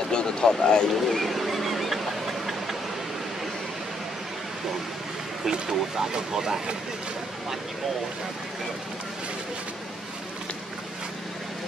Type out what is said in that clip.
យកទៅថតឯងពីទូស្អាតទៅថតដែរ។ បាច់ម៉ូ។